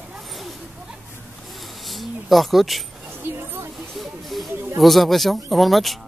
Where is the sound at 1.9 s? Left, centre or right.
Centre.